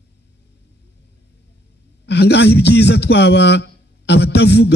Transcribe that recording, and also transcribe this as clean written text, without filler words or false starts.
Ahangaha ibyiza twaba abatavuga.